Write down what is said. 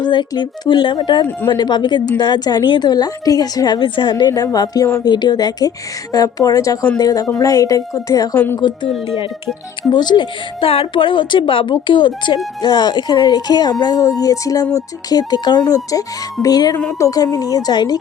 Clip তুললাম, এটা মানে বাপিকে না জানিয়ে তোলা, ঠিক আছে? বাপি জানে না, বাপি আমার ভিডিও দেখে, পরে যখন দেখবে তখন বলে এটা কোথায় এখন তুললি আর কি, বুঝলে? তারপরে হচ্ছে বাবুকে হচ্ছে এখানে রেখে আমরা গিয়েছিলাম হচ্ছে খেতে, কারণ হচ্ছে ভিড়ের মতো ওকে আমি নিয়ে যাইনি।